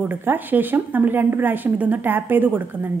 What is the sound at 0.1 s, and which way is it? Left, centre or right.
A woman's voice, right.